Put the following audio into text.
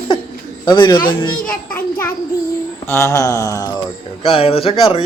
അത് 25. 25-ാം തീയതി. ആഹാ, okay okay, ഏകദേശം.